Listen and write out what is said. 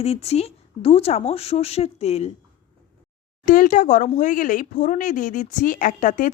দিচ্ছি 2 চামচ সর্ষের তেল। তেলটা গরম হয়ে গেলেই ফোড়নে দিয়ে দিচ্ছি একটা।